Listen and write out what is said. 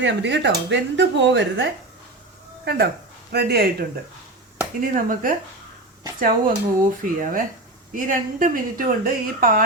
മതി കേട്ടോ, വെന്ത് പോവരുത്. കണ്ടോ, റെഡി ആയിട്ടുണ്ട്. ഇനി നമുക്ക് സ്റ്റൗ അങ്ങ് ഓഫ് ചെയ്യാവേ. ഈ 2 മിനിറ്റ് കൊണ്ട് ഈ